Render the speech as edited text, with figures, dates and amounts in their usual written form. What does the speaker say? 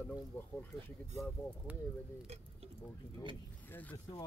نوم با خلقش که دوار با خویه ولی موجودیش. یه دسته.